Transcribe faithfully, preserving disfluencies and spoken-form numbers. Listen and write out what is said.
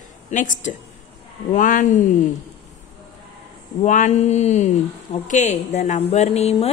Next, one. One. Okay, the number name.